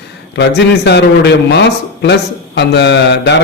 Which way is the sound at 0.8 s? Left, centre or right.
Left.